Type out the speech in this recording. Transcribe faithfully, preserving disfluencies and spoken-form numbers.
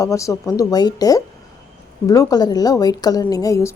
Flower soap வந்து white, blue colour இல்லை, white colour நீங்கள் யூஸ்.